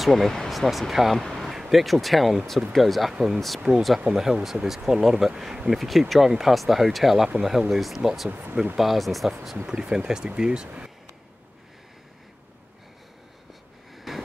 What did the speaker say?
Swimming, it's nice and calm. The actual town sort of goes up and sprawls up on the hill, so there's quite a lot of it. And if you keep driving past the hotel up on the hill, there's lots of little bars and stuff, some pretty fantastic views.